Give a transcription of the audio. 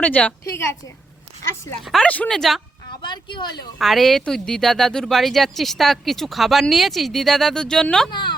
যা। ঠিক আছে, আসলাম। আরে শুনে যা। আবার কি হলো? আরে তুই দিদা দাদুর বাড়ি যাচ্ছিস, তা কিছু খাবার নিয়েছিস দিদা দাদুর জন্য? না।